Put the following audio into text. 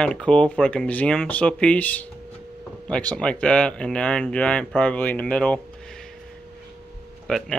Kind of cool for like a museum piece, like something like that, and the Iron Giant probably in the middle. But